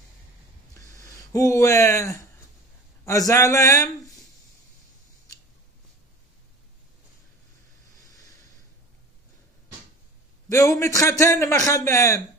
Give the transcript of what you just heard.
הוא עזר להם. והוא מתחתן עם אחד מהם.